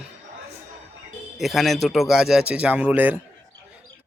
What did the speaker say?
এখানে দুটো গাছ আছে জামরুলের।